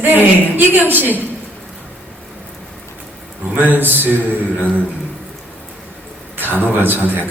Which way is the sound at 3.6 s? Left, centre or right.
Right.